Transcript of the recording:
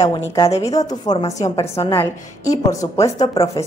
Única debido a tu formación personal y, por supuesto, profesional.